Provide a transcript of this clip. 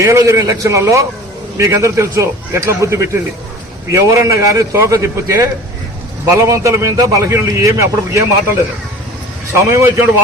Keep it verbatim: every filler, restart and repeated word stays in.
మేలో జరిగిన ఎలక్షన్లలో మీకందరూ తెలుసు ఎట్లా బుద్ధి పెట్టింది. ఎవరన్నా కానీ తోక తిప్పితే బలవంతుల మీద బలహీనులు ఏమి అప్పుడు ఏం మాట్లాడలేదు. సమయం వచ్చినప్పుడు.